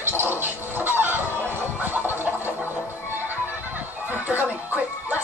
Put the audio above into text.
They're coming, quick.